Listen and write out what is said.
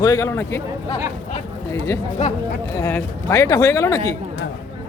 হয়ে গেল নাকি? এই যে ভাই, এটা হয়ে গেল নাকি?